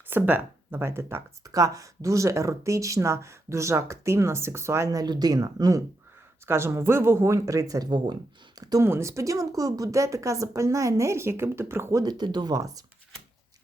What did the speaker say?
Себе. Давайте так. Це така дуже еротична, дуже активна сексуальна людина. Ну, скажімо, ви вогонь, рицарь вогонь. Тому несподіванкою буде така запальна енергія, яка буде приходити до вас.